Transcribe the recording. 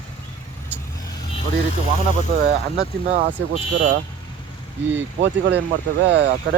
ನೋಡಿ, ಈ ರೀತಿ ವಾಹನ ಬರ್ತವೆ. ಅನ್ನ ತಿನ್ನೋ ಆಸೆಗೋಸ್ಕರ ಈ ಕೋತಿಗಳು ಏನು ಮಾಡ್ತವೆ, ಆ ಕಡೆ.